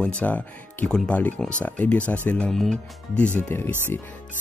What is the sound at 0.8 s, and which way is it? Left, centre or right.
Speech, centre.